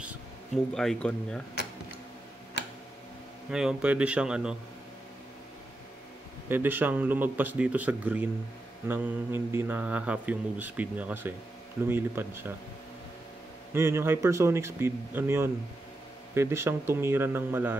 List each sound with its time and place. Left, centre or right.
0.7 s a man's voice: centre
2.6 s tick-tock: left
3.4 s a man's voice: centre
6.5 s speech: centre
13.7 s speech: centre